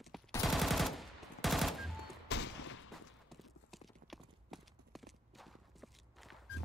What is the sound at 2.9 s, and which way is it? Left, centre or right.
Clip-clop, centre.